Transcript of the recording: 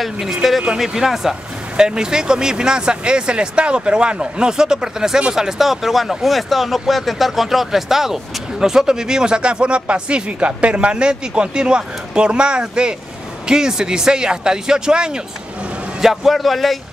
El Ministerio de Economía y Finanzas. El Ministerio de Economía y Finanzas es el Estado peruano. Nosotros pertenecemos al Estado peruano. Un Estado no puede atentar contra otro Estado. Nosotros vivimos acá en forma pacífica, permanente y continua por más de 15, 16, hasta 18 años. De acuerdo a ley.